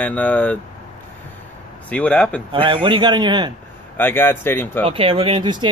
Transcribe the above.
And see what happens. All right, what do you got in your hand? I got Stadium Club. Okay, we're going to do Stadium.